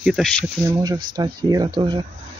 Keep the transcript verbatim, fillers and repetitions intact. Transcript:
Кіта ще то не може встати, Іра теж.